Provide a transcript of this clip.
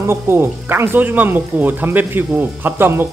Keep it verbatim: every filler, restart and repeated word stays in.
먹고 깡 소주만 먹고 담배 피고 밥도 안 먹고.